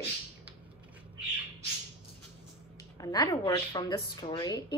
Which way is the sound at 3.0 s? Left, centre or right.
Centre.